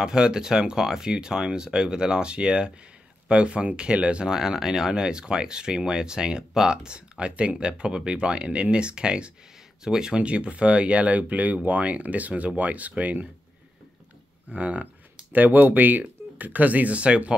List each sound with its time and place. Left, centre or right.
0.0 s speech: centre
4.3 s speech: centre
10.2 s speech: right
14.5 s speech: right
15.3 s speech: right